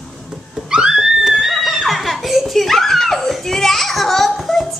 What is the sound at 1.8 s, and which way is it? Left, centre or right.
Giggle, centre.